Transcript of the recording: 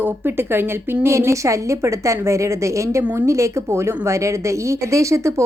ഒപ്പിട്ട് കഴിഞ്ഞാൽ പിന്നെ എന്നെ ശല്യപ്പെടുത്താൻ വരരുത്, എന്റെ മുന്നിലേക്ക് പോലും വരരുത്, ഈ പ്രദേശത്ത്.